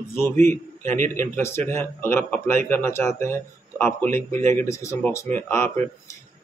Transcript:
जो भी candidate interested हैं, अगर आप अप्लाई करना चाहते हैं तो आपको लिंक मिल जाएगी डिस्क्रिप्शन बॉक्स में। आप।